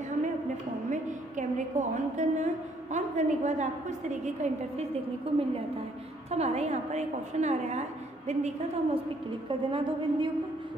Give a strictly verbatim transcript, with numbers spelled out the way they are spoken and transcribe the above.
हमें अपने फ़ोन में कैमरे को ऑन करना है। ऑन करने के बाद आपको इस तरीके का इंटरफेस देखने को मिल जाता है। तो हमारा यहाँ पर एक ऑप्शन आ रहा है बिंदी का, तो हम उस पर क्लिक कर देना दो बिंदियों पर।